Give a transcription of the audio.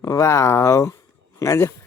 Wow. Nga jo.